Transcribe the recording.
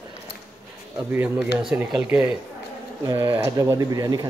अभी हम लोग यहाँ से निकल के हैदराबादी बिरयानी खाने।